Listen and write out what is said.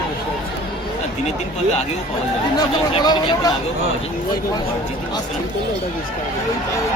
হ্যাঁ, দিনের দিন পাবে, আগেও পাওয়া যাবে, একদিন আগেও পাওয়া যায়। যেদিন।